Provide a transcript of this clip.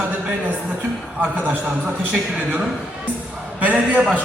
Kadir Bey nezdinde tüm arkadaşlarımıza teşekkür ediyorum. Belediye Başkanı.